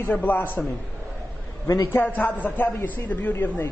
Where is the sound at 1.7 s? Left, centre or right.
Left.